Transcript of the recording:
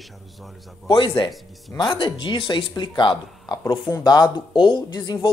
Pois é, nada disso é explicado, aprofundado ou desenvolvido.